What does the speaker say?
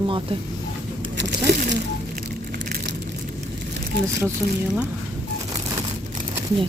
Мати. Оце мені не зрозуміла. Ні,